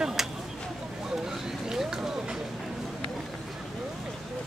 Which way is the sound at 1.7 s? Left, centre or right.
Centre.